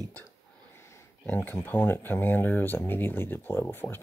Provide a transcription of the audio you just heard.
And component commanders, immediately deployable force.